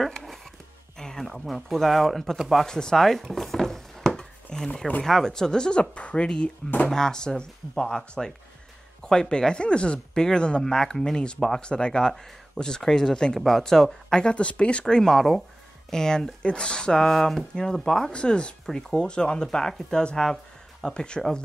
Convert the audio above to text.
And I'm going to pull that out and put the box aside. And here we have it. So this is a pretty massive box, like quite big. I think this is bigger than the Mac Mini's box that I got, which is crazy to think about. So I got the space gray model, and it's, you know, the box is pretty cool. So on the back, it does have a picture of